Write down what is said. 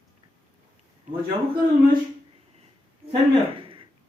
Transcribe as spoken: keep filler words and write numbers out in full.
Ama camı kırılmış. Sen mi yaptın?